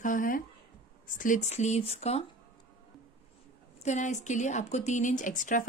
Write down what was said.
है slit sleeves का। तो ना इसके लिए आपको 3 इंच एक्स्ट्रा।